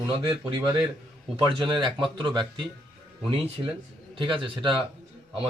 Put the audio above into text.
ওনাদের পরিবারের উপার্জনের একমাত্র ব্যক্তি উনিই ছিলেন, ঠিক আছে, সেটা।